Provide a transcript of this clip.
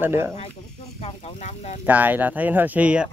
Được. Cài là thấy nó si á.